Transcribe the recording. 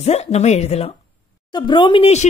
நம்ம எழுதலாம். So bromination.